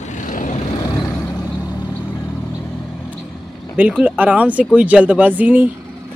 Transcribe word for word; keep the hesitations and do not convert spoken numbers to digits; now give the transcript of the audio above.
बिल्कुल आराम से, कोई जल्दबाजी नहीं।